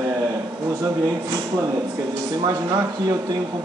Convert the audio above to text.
Com os ambientes dos planetas. Quer dizer, você imaginar que eu tenho um